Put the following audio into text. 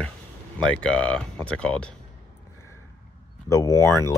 Like, what's it called? The worn